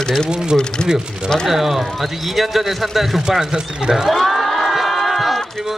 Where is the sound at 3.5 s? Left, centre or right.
Right.